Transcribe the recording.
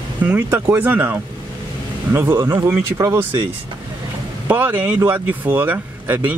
Muita coisa não. Não vou mentir pra vocês. Porém, do lado de fora é bem